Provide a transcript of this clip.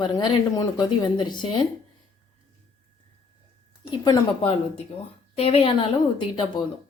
பாருங்கள், 2-3 கொதி வந்துருச்சு. இப்போ நம்ம பால் ஊற்றிக்குவோம். தேவையான அளவு ஊற்றிக்கிட்டால் போதும்.